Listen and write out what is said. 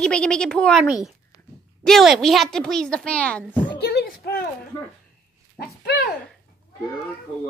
Make it, make it pour on me. Do it. We have to please the fans. Give me the spoon. The spoon.